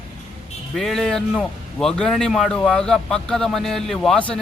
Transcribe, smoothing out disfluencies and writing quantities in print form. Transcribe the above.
ಬೇಳೆಯನ್ನು ಒಗ್ಗರಣೆ ಮಾಡುವಾಗ ಪಕ್ಕದ ಮನೆಯಲ್ಲಿ ವಾಸನೆ.